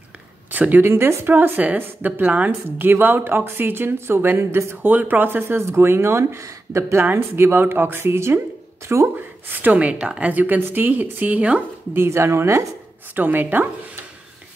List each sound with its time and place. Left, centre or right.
0.5 s speech: right
0.8 s speech: right
4.8 s speech: right
5.6 s speech: right
7.1 s speech: right
9.1 s speech: right
9.8 s speech: centre
10.3 s speech: right
11.9 s speech: right
13.1 s speech: right